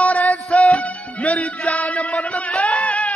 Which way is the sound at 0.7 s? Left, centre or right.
Left.